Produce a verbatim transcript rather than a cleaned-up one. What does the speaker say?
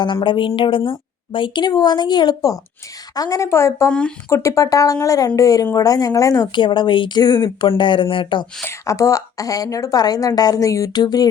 നമ്മുടെ വീടിന്റെ അവിടെ നിന്ന് ബൈക്കിന് പോവുകയാണെങ്കിൽ എളുപ്പമാണ്. അങ്ങനെ പോയപ്പം കുട്ടിപ്പട്ടാളങ്ങൾ രണ്ടുപേരും കൂടെ ഞങ്ങളെ നോക്കി അവിടെ വെയിറ്റ് ചെയ്ത് നിൽപ്പുണ്ടായിരുന്നു കേട്ടോ. അപ്പോൾ എന്നോട് പറയുന്നുണ്ടായിരുന്നു യൂട്യൂബിൽ.